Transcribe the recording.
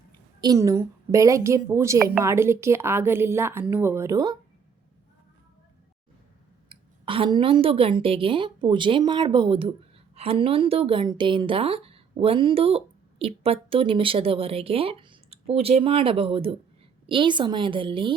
ಇನ್ನು ಬೆಳಗ್ಗೆ ಪೂಜೆ ಮಾಡಲಿಕ್ಕೆ ಆಗಲಿಲ್ಲ ಅನ್ನುವವರು 11 ಗಂಟೆಗೆ ಪೂಜೆ ಮಾಡಬಹುದು. 11 ಗಂಟೆಯಿಂದ 1:20 ನಿಮಿಷದವರೆಗೆ ಪೂಜೆ ಮಾಡಬಹುದು. ಈ ಸಮಯದಲ್ಲಿ.